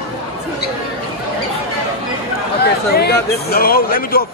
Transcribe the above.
Okay, so we got this one. No, let me do a.